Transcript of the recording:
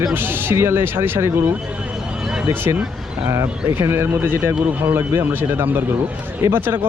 সিরিয়ালে সারি সারি গরু দেখছেন। এখানের মধ্যে যেটা গরু ভালো লাগবে আমরা সেটা দাম দর করবো। এই বাচ্চাটা।